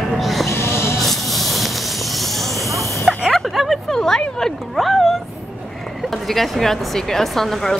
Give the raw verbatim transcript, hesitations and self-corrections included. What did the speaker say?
Ew, that was saliva, gross! Did you guys figure out the secret? I was telling them earlier.